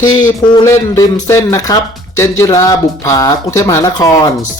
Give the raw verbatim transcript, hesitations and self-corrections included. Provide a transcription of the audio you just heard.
ที่ผู้เล่นริมเส้นนะครับ เจนจิราบุปผากรุงเทพมหานคร